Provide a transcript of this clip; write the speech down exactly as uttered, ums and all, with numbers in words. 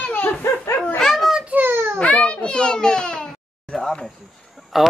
I want to. Let's all, let's all get iMessage. Oh.